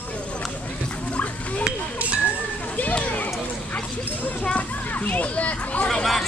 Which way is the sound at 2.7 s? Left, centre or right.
Left.